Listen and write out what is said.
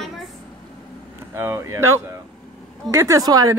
Oh, yeah. Nope. Get this one.